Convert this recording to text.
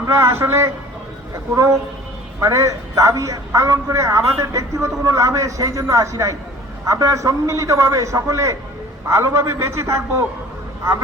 আমরা আসলে কোনো মানে দাবি পালন করে আমাদের ব্যক্তিগত কোনো লাভে সেই জন্য আসি নাই। আমরা সম্মিলিতভাবে সকলে ভালোভাবে বেঁচে থাকবো। আমরা।